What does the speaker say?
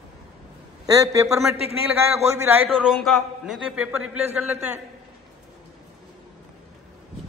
ये पेपर में टिक नहीं लगाएगा कोई भी राइट और रॉन्ग का, नहीं तो ये पेपर रिप्लेस कर लेते हैं।